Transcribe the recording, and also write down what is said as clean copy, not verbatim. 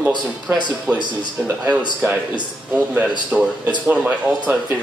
Most impressive places in the Isle of Skye is Old Man of Storr. It's one of my all-time favorite.